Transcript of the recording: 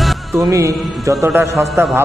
তুমি যতটা সস্তা ভাব।